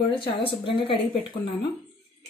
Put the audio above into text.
కూడా చాలా శుభ్రంగా కడిగి పెట్టుకున్నాను.